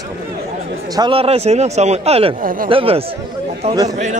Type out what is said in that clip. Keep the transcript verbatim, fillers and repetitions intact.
شحال الرئيس هنا؟ سامي أهلا، لاباس. أربعين.